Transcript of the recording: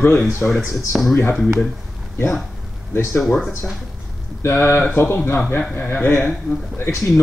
Brilliant. So I'm really happy we did. Yeah. They still work at Stanford? Qualcomm? No, yeah. Yeah. Okay. Actually,